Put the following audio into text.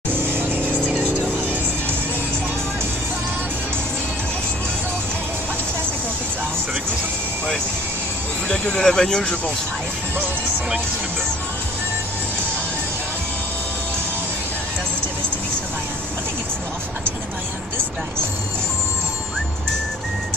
Christina Stürmer. Und Classic Rock gibt's auch. C'est avec nous ça? Ouais. Vu la gueule de la bagnole, je pense. On a qui se fait peur. Das ist der beste Mix für Bayern. Und den gibt's nur auf Antenne Bayern. Bis gleich.